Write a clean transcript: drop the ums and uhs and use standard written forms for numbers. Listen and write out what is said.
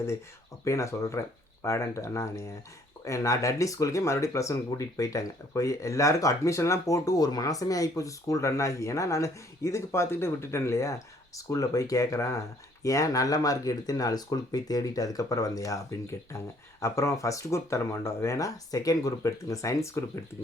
அப்பயே நான் சொல்கிறேன், வார்டன்ட்ட அண்ணா, நான் டட்லி ஸ்கூலுக்கே மறுபடியும் +1 கூட்டிகிட்டு போயிட்டாங்க. போய் எல்லாருக்கும் அட்மிஷன்லாம் போட்டு ஒரு மாதமே ஆகிப்போச்சு ஸ்கூல் ரன் ஆகி. ஏன்னா நான் இதுக்கு பார்த்துக்கிட்டு விட்டுட்டேன் இல்லையா. ஸ்கூலில் போய் கேட்குறேன், ஏன் நல்ல மார்க் எடுத்து 4 ஸ்கூலுக்கு போய் தேடிட்டு அதுக்கப்புறம் வந்தியா அப்படின்னு கேட்டாங்க. அப்புறம் ஃபஸ்ட் குரூப் தர மாட்டோம், வேணா செகண்ட் குரூப் எடுத்துங்க, சயின்ஸ் குரூப் எடுத்துங்க.